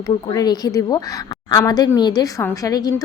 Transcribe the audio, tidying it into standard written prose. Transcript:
করে রেখে দেবো। আমাদের মেয়েদের সংসারে কিন্তু।